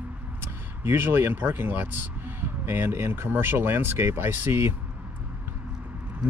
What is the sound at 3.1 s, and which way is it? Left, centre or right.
Speech, right.